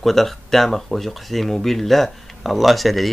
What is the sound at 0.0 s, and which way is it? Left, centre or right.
Speech, centre.